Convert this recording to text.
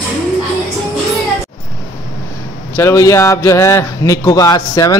चलो भैया आप जो है निक्कू का आज 7।